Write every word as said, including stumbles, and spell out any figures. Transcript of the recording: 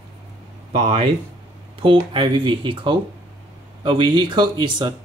By pull every vehicle. A vehicle is a